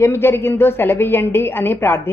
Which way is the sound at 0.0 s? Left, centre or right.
Left.